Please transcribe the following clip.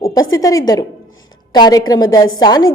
ಉಪಸ್ಥಿತರಿದ್ದರು. ಕಾರ್ಯಕ್ರಮದ ಸಾನ್ನಿಧ್ಯ.